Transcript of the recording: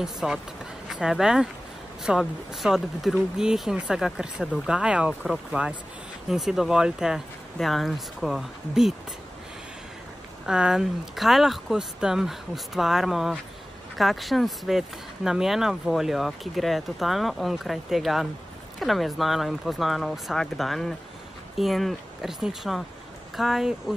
Sodb sebe, sodb drugih in vsega, kar se dogaja okrog vas, in si dovolite dejansko biti. Kaj lahko s tem ustvarimo, kakšen svet nam je na voljo, ki gre totalno onkraj tega, kar nam je znano in poznano vsak dan, in resnično, kaj